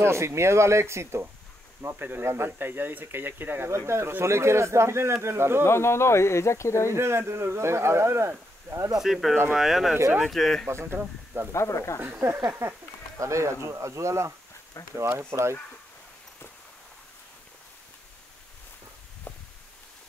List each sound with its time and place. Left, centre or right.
0.0 s speech: right
3.7 s speech: right
5.6 s speech: left
6.9 s speech: right
8.7 s speech: right
9.0 s speech: centre
10.7 s speech: right
11.5 s speech: left
12.0 s speech: right
13.2 s speech: right
19.3 s a sound: left